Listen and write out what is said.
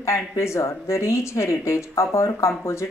And preserve the rich heritage of our composite.